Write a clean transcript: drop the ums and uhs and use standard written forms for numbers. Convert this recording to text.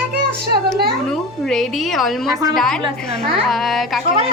Bunu ready, almost done. কাকিমুনি।